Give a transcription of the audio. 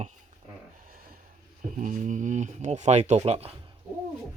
โอ้ไฟตกแล้ว โอ้